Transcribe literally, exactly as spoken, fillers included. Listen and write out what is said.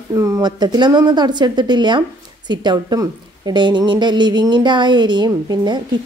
മൊത്തത്തിലൊന്നും ഒന്നും തുടച്ചെടുത്തിട്ടില്ല. സിറ്റ് ഔട്ടും ഡൈനിങ്ങിന്റെ ലിവിങ്ങിന്റെ ആ ഏരിയയും പിന്നെ.